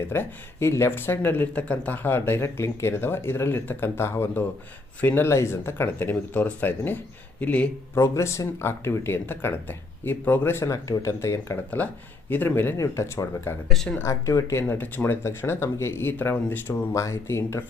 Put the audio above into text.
ಸ್ನೇಹಿತರೆ, ಈ left ಸೈಡ್ನಲ್ಲಿರ್ತಕ್ಕಂತಹ direct link ಏನಿದಾವೆ, ಇದರಲ್ಲಿರ್ತಕ್ಕಂತಹ ಒಂದು ಫಿನಲೈಸ್ ಅಂತ ಕಾಣುತ್ತೆ. ನಿಮಗೆ ತೋರಿಸ್ತಾ ಇದ್ದೀನಿ. ಇಲ್ಲಿ ಪ್ರೋಗ್ರೆಸ್ ಇನ್ ಆಕ್ಟಿವಿಟಿ ಅಂತ ಕಾಣುತ್ತೆ. ಈ ಪ್ರೋಗ್ರೆಸ್ ಇನ್ ಆಕ್ಟಿವಿಟಿ ಅಂತ ಏನು ಕಾಣುತ್ತಲ್ಲ, ಇದ್ರ ಮೇಲೆ ನೀವು ಟಚ್ ಮಾಡಬೇಕಾಗುತ್ತೆ. ಪ್ರೋಗ್ರೆಸ್ ಇನ್ ಆಕ್ಟಿವಿಟಿಯನ್ನು ಟಚ್ ಮಾಡಿದ ತಕ್ಷಣ ನಮಗೆ ಈ ಥರ ಒಂದಿಷ್ಟು ಮಾಹಿತಿ ಇಂಟರ್ಫೇಸ್.